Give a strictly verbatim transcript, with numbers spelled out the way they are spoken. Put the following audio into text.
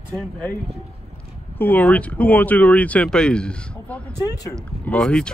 Ten pages. Who gonna read? Who wants you to read ten pages? I'm fucking teacher. Bro, he.